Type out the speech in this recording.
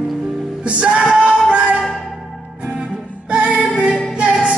Is that alright? Baby, let's